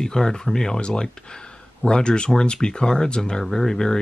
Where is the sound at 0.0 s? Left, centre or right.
Centre.